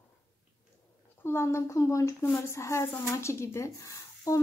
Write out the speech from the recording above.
Kullandığım kum boncuk numarası her zamanki gibi.